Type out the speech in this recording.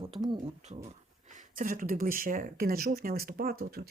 Тому от, це вже туди ближче кінець жовтня, листопад. От.